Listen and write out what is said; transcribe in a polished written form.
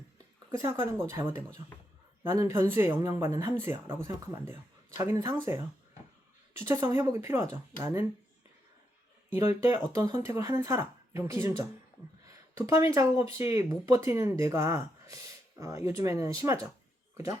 그렇게 생각하는 건 잘못된 거죠. 나는 변수에 영향받는 함수야 라고 생각하면 안 돼요. 자기는 상수예요. 주체성 회복이 필요하죠. 나는 이럴 때 어떤 선택을 하는 사람. 이런 기준점. 도파민 자극 없이 못 버티는 뇌가 요즘에는 심하죠. 그죠?